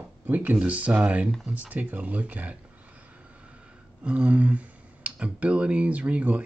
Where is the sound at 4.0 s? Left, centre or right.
Centre.